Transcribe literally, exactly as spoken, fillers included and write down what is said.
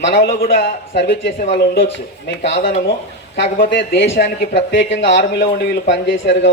మనలో కూడా సర్వీస్ చేసే వాళ్ళు ఉండొచ్చు, మేము కాదనము. కాకపోతే దేశానికి ప్రత్యేకంగా ఆర్మీలో ఉండి వీళ్ళు పనిచేశారు.